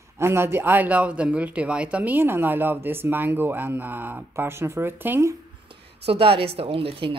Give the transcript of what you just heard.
And I love the multivitamin, and I love this mango and passion fruit thing. So that is the only thing.